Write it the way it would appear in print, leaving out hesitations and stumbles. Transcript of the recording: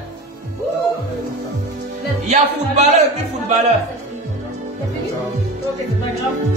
Il y a footballeur et puis footballeur. Ok, c'est pas grave.